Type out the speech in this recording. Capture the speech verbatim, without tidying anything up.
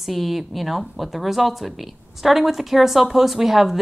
See, you know, what the results would be. Starting with the carousel post, we have